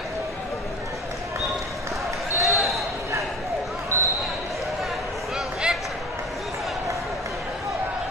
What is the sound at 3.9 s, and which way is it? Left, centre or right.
Basketball bounce, right.